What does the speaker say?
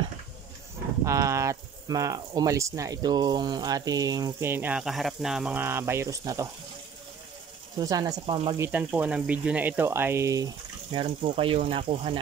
At umalis na itong ating kaharap na mga virus na to. So sana sa pamamagitan po ng video na ito ay meron po kayo nakuha na.